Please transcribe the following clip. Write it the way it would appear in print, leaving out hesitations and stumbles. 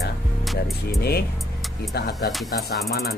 Ya, dari sini kita agar kita sama nanti.